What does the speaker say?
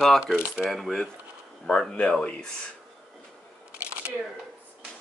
Tacos than with Martinelli's. Cheers.